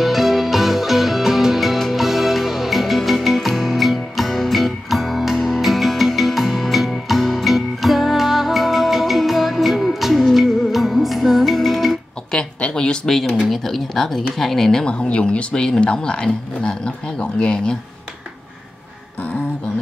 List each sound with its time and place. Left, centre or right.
0.0 s music: centre
12.3 s a sound: left
14.4 s speech: centre